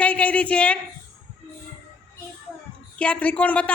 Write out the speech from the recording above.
કઈ કરી છે? ક્યાં ત્રિકોણ બતાવો.